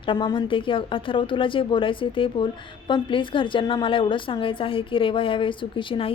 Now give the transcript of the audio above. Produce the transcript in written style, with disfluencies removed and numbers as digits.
रमा म्हणते की अथर्व, तुला जे बोलायचे ते बोल, पण प्लीज घरच्यांना मला एवढंच सांगायचं आहे की रेवा यावेळेस चुकीची नाही.